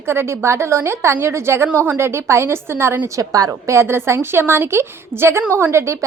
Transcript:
రెడ్డి బాటలోనే తనయుడు జగన్మోహన్ రెడ్డి పయనిస్తున్నారని చెప్పారు. పేదల సంక్షేమానికి జగన్మోహన్ రెడ్డి.